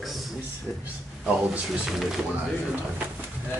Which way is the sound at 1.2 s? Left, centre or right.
Centre.